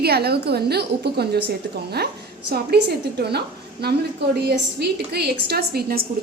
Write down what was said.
அளவுக்கு வந்து உப்பு கொஞ்சம் சேர்த்துக்கோங்க. ஸோ அப்படி சேர்த்துக்கிட்டோன்னா நம்மளுக்குடைய ஸ்வீட்டுக்கு எக்ஸ்ட்ரா ஸ்வீட்னஸ்.